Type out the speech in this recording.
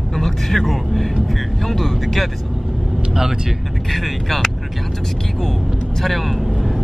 음악 틀고 그 형도 느껴야 되잖아. 아, 그치. 느껴야 되니까 그렇게 한쪽씩 끼고 촬영.